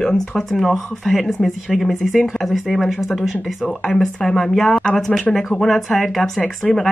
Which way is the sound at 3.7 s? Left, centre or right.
Centre.